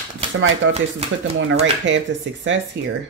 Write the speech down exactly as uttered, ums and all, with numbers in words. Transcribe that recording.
Somebody thought this would put them on the right path to success here.